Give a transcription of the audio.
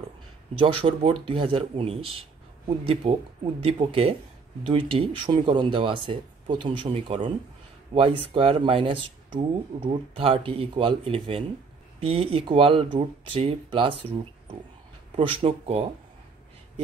Jessore board 2019। উদ্দীপকে দুইটি সমীকরণ দেওয়া আছে। প্রথম সমীকরণ y square minus 2 root 30 equal 11, p equal root 3 plus root 2। প্রশ্ন ক।